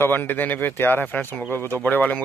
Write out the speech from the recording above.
सब अंडे देने पे तैयार है फ्रेंड्स। जो बड़े वाले।